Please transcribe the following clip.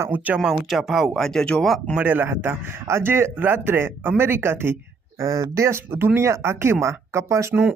ઊંચામાં ઊંચા ભાવ આજે જોવા મળેલા હતા. આજે રાત્રે અમેરિકાથી દેશ દુનિયા આખીમાં કપાસનું.